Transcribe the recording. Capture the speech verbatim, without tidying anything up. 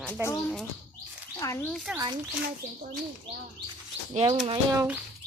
ไปไหน อันนี้ตั้งอันนี้ทำไมเสียงตัวนี้อีกแล้วอะ เดี๋ยวไหนเอา